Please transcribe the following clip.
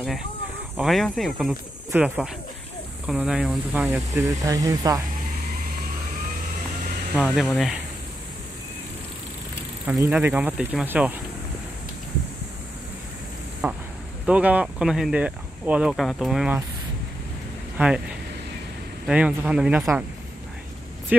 ね、わかりませんよ、この辛さ。このライオンズファンやってる大変さ。まあでもね、まあ、みんなで頑張っていきましょう。動画はこの辺で終わろうかなと思います。はい。ライオンズファンの皆さん、強